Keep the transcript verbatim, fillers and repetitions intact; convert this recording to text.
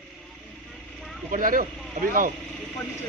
ऊपर जा रहे हो अभी? कहाँ हो? ऊपर नीचे।